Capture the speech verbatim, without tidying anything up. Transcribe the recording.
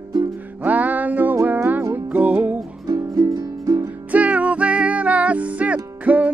I know where I would go. Till then I sit.